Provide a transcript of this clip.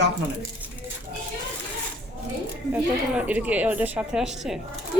এতগুলো, এটা কি ওটার সাথে আসছে?